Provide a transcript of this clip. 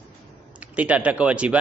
Tidak ada kewajiban.